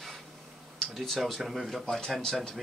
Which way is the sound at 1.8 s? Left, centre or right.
Centre.